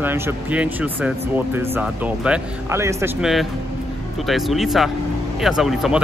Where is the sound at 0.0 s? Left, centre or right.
Centre.